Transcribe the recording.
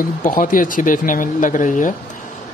बहुत ही अच्छी देखने में लग रही है।